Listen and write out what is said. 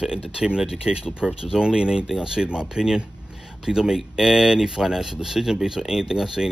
For entertainment, educational purposes only, and anything I say is my opinion. Please don't make any financial decision based on anything I say.